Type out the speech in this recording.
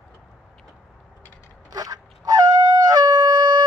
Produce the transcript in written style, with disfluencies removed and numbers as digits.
(no speech)